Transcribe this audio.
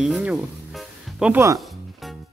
Pampan.